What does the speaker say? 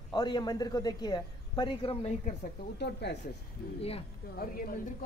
और ये मंदिर को देखिए, परिक्रम नहीं कर सकते, विदाउट पैसेज। और ये मंदिर को।